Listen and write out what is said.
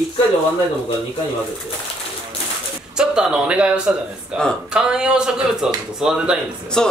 1回じゃ終わんないと思うから2回に分けて。ちょっとお願いをしたじゃないですか。観葉植物をちょっと育てたいんですよ。そう。